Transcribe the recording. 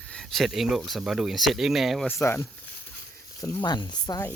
เช็ดเองโลด สบายดู เช็ดเองแน่ว่าซั่น ฉันหมั่นไส้